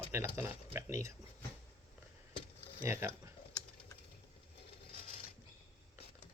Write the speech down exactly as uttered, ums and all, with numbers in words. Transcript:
ในลักษณะแบบนี้ครับ เนี่ยครับ